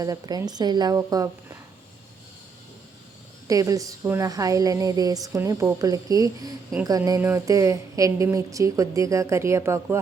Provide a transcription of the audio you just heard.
కదా ఫ్రెండ్స్, ఇలా ఒక table spoon oil అనేది వేసుకుని పోపులకి ఇంకా నేను అయితే ఎండుమిర్చి, కొద్దిగా కరివేపాకు.